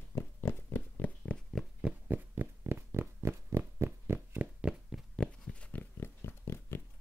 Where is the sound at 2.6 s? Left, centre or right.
Right.